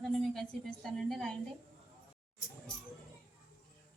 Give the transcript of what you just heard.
మీకు చూపిస్తానండి, రాయండి.